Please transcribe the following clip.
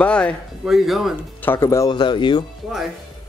Bye. Where are you going? Taco Bell without you. Why?